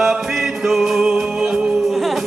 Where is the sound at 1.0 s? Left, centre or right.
Centre.